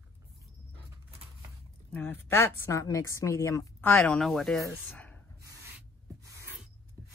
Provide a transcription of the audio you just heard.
Now, if that's not mixed medium, I don't know what is.